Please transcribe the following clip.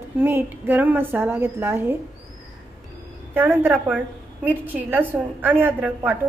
मीठ, गरम मसाला घेतला आहे. त्यानंतर आपण मिरची, लसूण आणि अद्रक वाटून.